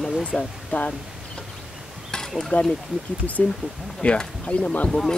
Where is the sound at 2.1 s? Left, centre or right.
Centre.